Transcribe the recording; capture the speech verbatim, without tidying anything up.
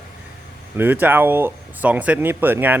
หรือจะเอา สอง เซตนี้เปิดงาน